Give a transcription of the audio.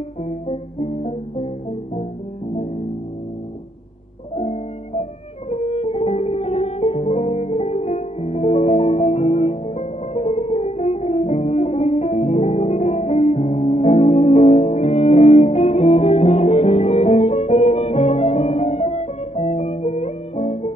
(no speech)